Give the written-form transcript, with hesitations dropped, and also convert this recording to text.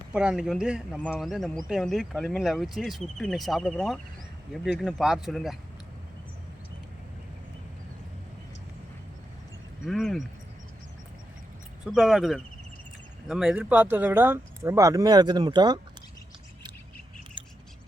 சூப்பராக இன்றைக்கி வந்து நம்ம வந்து இந்த முட்டையை வந்து களிமண்ணில் அவிச்சு சுட்டு இன்றைக்கி சாப்பிட போகிறோம். எப்படி இருக்குன்னு பார்த்து சொல்லுங்கள். சூப்பராக இருக்குது. நம்ம எதிர்பார்த்ததை விட ரொம்ப அருமையாக இருக்குது முட்டை.